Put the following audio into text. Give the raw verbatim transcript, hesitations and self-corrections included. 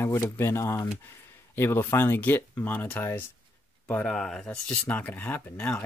I would have been um, able to finally get monetized, but uh, that's just not gonna happen now.